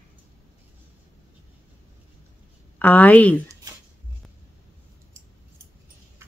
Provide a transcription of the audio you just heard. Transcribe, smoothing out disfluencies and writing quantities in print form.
Eyes.